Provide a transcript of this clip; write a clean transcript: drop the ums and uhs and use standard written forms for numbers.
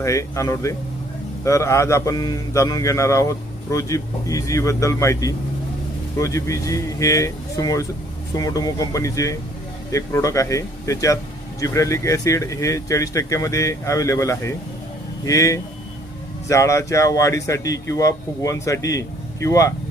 आहे अनोर्दे. तर आज आपण जाणून घेणार आहोत प्रोजिप इजी बद्दल माहिती. प्रोजिप इजी हे सुमोटोमो कंपनीचे एक प्रोडक्ट आहे. त्याच्यात जिब्रेलिक ॲसिड हे 40%मध्ये अवेलेबल आहे. हे झाडाच्या वाढीसाठी किंवा फुगवणसाठी किंवा